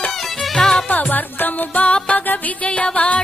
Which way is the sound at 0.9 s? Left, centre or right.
Left.